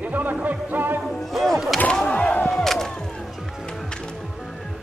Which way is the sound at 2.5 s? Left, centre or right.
Centre.